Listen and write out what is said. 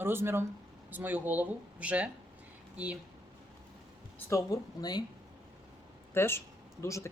Розміром з мою голову вже, і стовбур у неї теж дуже такий.